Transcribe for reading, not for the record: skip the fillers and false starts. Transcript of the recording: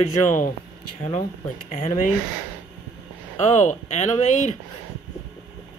Original channel, like anime. Oh, Animade?